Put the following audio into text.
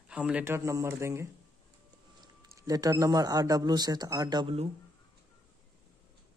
हम letter number देंगे। Letter number RW से तो RW।